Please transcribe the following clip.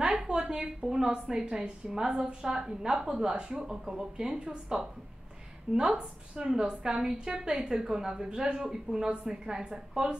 Najchłodniej w północnej części Mazowsza i na Podlasiu około 5 stopni. Noc z przymrozkami, cieplej tylko na wybrzeżu i północnych krańcach Polski.